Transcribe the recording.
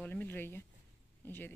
मिल रही है। ये।